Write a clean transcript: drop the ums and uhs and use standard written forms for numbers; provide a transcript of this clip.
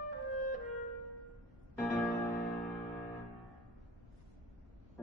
(no speech)